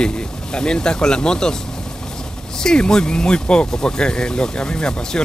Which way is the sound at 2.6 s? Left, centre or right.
Centre.